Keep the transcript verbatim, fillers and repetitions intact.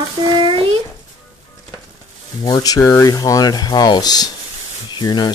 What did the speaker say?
Mortuary. Mortuary haunted house. You're not